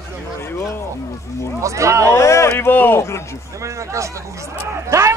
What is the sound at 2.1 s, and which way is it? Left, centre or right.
Speech, left.